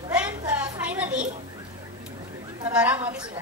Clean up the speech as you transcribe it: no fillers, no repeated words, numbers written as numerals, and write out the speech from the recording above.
Then finally, barang habis sudah.